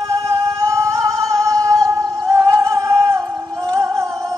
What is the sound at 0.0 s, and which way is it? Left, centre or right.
Music, right.